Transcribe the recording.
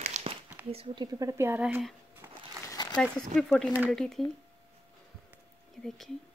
ये सूट ये भी बड़ा प्यारा है, प्राइस इसकी भी 1400 ही थी। ये देखिए।